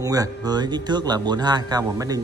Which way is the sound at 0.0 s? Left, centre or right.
Centre.